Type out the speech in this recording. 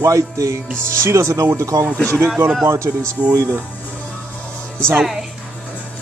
White things. She doesn't know what to call them because she didn't go to bartending school either. This is how.